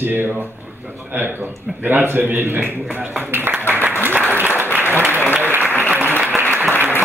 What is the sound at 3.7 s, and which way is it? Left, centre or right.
Applause, right.